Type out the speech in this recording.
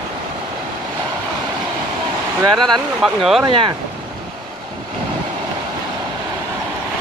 Rồi nó đánh bật ngửa đó nha.